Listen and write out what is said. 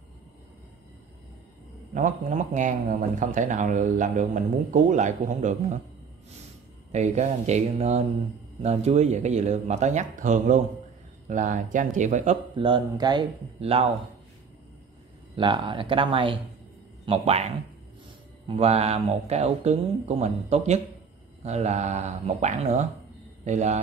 Nó mất ngang rồi mình không thể nào làm được, mình muốn cứu lại cũng không được nữa. Thì các anh chị nên chú ý về cái dữ liệu mà tới nhắc thường luôn là các anh chị phải up lên cái cloud là cái đám mây một bản, và một cái ổ cứng của mình tốt nhất là một bản nữa. Thì là.